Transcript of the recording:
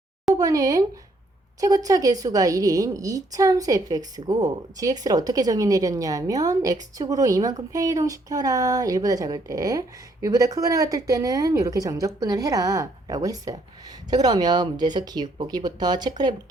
5번은 최고차 계수가 1인 2차 함수 fx고 gx를 어떻게 정의 내렸냐면 x축으로 이만큼 평이동시켜라. 1보다 작을 때, 1보다 크거나 같을 때는 이렇게 정적분을 해라 라고 했어요. 자, 그러면 문제에서 기역 보기부터 체크를 해볼게요.